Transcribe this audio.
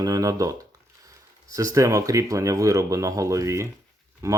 На дотик. Система кріплення виробу на голові.